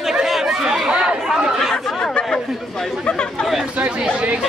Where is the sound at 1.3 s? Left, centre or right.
Centre.